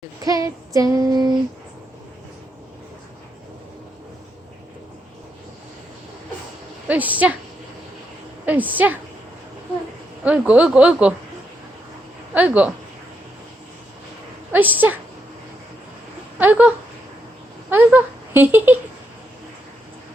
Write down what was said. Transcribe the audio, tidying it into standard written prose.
가자. 으쌰, 으쌰. 어이구, 어이구, 어이구. 어이구. 으쌰. 아이고, 아이고.